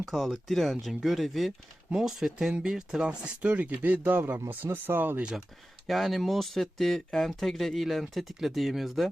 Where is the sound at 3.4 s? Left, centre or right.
Right.